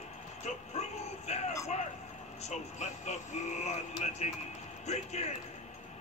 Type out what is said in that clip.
To prove their worth. So let the bloodletting begin!